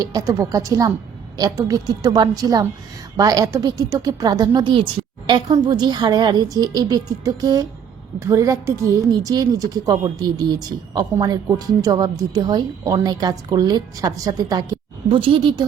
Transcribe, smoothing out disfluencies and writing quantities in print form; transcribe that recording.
এত বোকা ছিলাম, এত ব্যক্তিত্ববান ছিলাম বা এত ব্যক্তিত্বকে প্রাধান্য দিয়েছি। এখন বুঝি হাড়ে হাড়ে যে এই ব্যক্তিত্বকে ধরে রাখতে গিয়ে নিজে নিজেকে কবর দিয়ে দিয়েছি। অপমানের কঠিন জবাব দিতে হয়, অন্যায় কাজ করলে সাথে সাথে তাকে বুঝিয়ে দিতে।